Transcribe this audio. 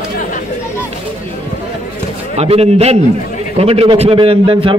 अभिनंदन commentary box में अभिनंदन.